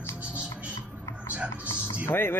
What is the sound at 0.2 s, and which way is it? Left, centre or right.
Music, right.